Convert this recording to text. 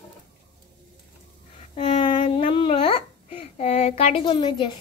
നമ്മൾ കടുകൊന്ന് ജസ്റ്റ്.